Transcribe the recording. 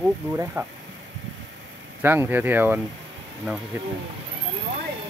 บุ๊กดูได้ครับ สั่งแถวๆ อันเนาะเฮ็ดนะ